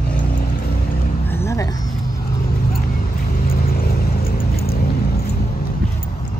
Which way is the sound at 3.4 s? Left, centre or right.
Left.